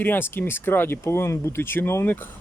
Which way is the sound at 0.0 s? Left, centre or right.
Left.